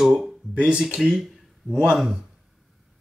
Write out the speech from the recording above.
So basically one.